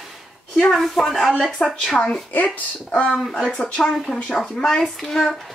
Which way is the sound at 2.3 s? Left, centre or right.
Left.